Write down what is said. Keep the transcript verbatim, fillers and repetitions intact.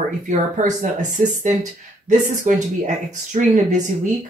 If you're a personal assistant, this is going to be an extremely busy week.